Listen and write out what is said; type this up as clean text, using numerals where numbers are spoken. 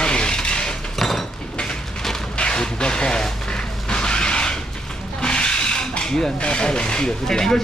莲也比较快啊。宜兰到花莲记得是2。